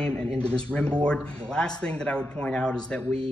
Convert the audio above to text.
And into this rim board. The last thing that I would point out is that we